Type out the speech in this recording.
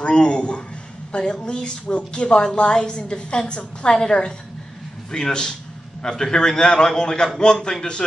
True. But at least we'll give our lives in defense of planet Earth. Venus, after hearing that, I've only got one thing to say.